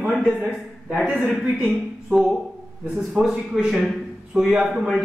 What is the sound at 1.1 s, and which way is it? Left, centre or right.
A man's voice, centre.